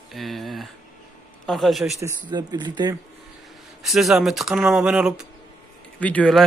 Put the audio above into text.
Arkadaşlar işte sizle birlikteyim. Size zahmet kanalıma abone olup videoya like.